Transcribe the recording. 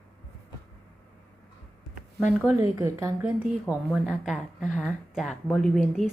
มันก็เลยเกิดการเคลื่อนที่ของมวลอากาศนะคะ จากบริเวณที่